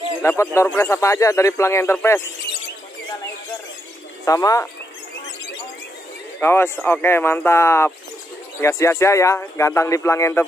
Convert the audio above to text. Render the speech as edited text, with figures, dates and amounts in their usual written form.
Dapat door prize apa aja dari Pelangi Enterprise? Sama kaos. Oke, mantap. Nggak sia-sia ya, gantang di Pelangi Enterprise.